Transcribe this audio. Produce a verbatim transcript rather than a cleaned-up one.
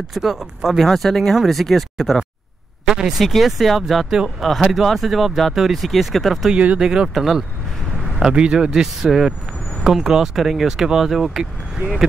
अब यहाँ चलेंगे हम ऋषिकेश की तरफ। जब ऋषिकेश से आप जाते हो, हरिद्वार से जब आप जाते हो ऋषिकेश की तरफ, तो ये जो देख रहे हो टनल अभी जो जिस को हम क्रॉस करेंगे उसके पास वो कि,